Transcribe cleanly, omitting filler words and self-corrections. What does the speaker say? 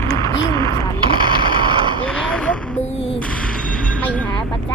ยิงฉัน แล้วยกมือ ไม่หาพระเจ้า